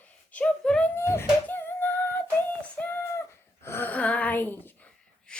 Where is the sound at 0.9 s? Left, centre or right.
Left.